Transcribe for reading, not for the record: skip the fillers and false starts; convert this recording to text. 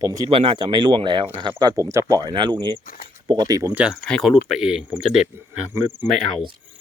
ผมคิดว่าน่าจะไม่ร่วงแล้วนะครับ ก็ผมจะปล่อยนะลูกนี้ ปกติผมจะให้เขาหลุดไปเอง ผมจะเด็ดนะไม่เอา